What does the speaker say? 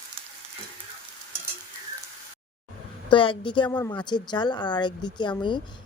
তো একদিকে আমার মাছের ঝাল আর আরেকদিকে আমি